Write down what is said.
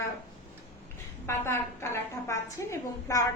পাতার কালারটা পাচ্ছেন এবং ফ্লাওয়ার।